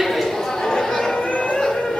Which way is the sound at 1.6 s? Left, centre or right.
Centre.